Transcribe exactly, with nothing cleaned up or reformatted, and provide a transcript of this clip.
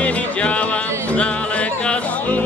Widziałam z daleka.